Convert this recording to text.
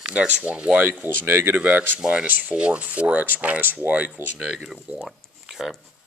Next one, y equals negative x minus 4 and 4x minus y equals negative 1. Okay.